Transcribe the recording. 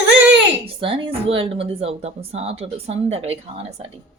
Sunny's वर्ल्डमध्ये जाऊ आपण सॅटर्डे संध्याकाळी खाण्यासाठी.